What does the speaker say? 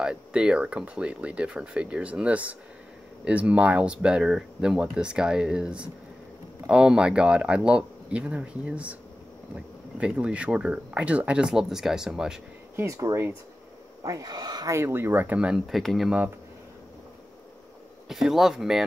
They are completely different figures, and this is miles better than what this guy is. Oh my god, I love, even though he is like vaguely shorter, I just love this guy so much. He's great. I highly recommend picking him up. If you love Man